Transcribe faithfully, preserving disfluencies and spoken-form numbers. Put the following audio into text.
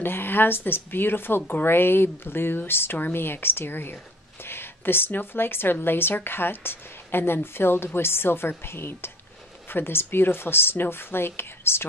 It has this beautiful gray, blue, stormy exterior. The snowflakes are laser cut and then filled with silver paint for this beautiful snowflake storm.